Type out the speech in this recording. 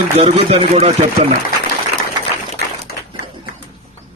జరుగుద్దని కూడా చెప్తున్నా.